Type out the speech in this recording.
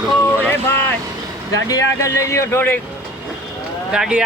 એ ભાઈ, ગાડી આગળ લઈ લ્યો થોડીક ગાડી.